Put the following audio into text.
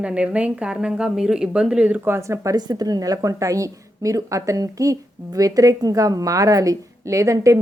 నిర్ణయం కారణంగా మీరు ఇబ్బందులు ఎదుర్కోవాల్సిన పరిస్థితులు నెలకొంటాయి. మీరు అతనికి వ్యతిరేకంగా మారాలి, లేదంటే.